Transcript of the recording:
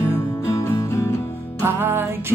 I